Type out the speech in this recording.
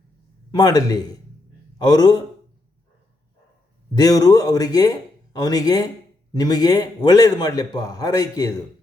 ಮಾಡಲಿ. ಅವರು ದೇವರು ಅವರಿಗೆ, ಅವನಿಗೆ, ನಿಮಗೆ ಒಳ್ಳೆಯದು ಮಾಡಲಿಪ್ಪ, ಹಾರೈಕೆ ಇದು.